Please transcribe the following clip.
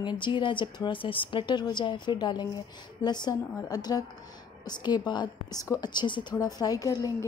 जीरा। जब थोड़ा सा स्प्लेटर हो जाए फिर डालेंगे लहसुन और अदरक। उसके बाद इसको अच्छे से थोड़ा फ्राई कर लेंगे।